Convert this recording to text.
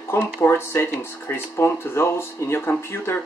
COM port settings correspond to those in your computer.